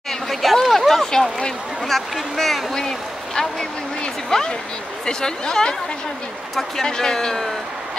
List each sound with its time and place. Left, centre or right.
0.3 s a sound: centre
1.9 s speech: centre
4.3 s speech: centre
6.8 s speech: centre